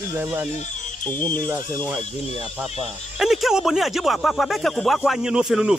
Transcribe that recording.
Driver ni owo mi la sɛɛ nɔ ajie mi apapa. Ni kɛ ewo bo ni ajie bo apapa, bɛ kɛ ko bo akɔ anyiɛ ni ofee nɔ ni